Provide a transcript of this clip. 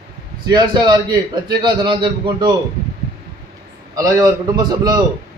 శ్రీహర్ష గారికి ప్రత్యేక ధనాలు తెలుపుకుంటూ, అలాగే వారి కుటుంబ సభ్యులు.